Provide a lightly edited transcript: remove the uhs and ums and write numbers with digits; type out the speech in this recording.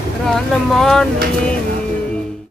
Ra nemoni.